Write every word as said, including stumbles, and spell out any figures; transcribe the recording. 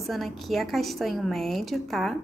Usando aqui a castanho médio, tá?